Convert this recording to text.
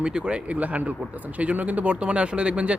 Committee করে এগুলো handle করতেছেন। সেই জন্য কিন্তু বর্তমানে আসলে দেখবেন যে